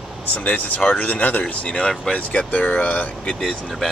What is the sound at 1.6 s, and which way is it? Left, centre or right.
Speech, left.